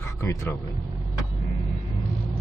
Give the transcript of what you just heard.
가끔 있더라고요.